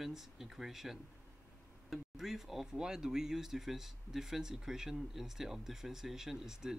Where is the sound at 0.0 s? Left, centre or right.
Centre.